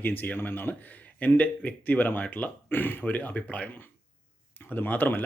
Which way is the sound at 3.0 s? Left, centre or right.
Left.